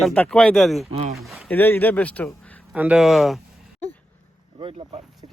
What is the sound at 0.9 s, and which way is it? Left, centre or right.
Speech, centre.